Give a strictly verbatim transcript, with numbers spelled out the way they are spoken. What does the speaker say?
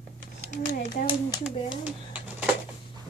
Alright, that wasn't too bad.